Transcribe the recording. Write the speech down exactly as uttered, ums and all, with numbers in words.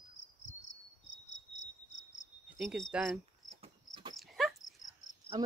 I think it's done. I'm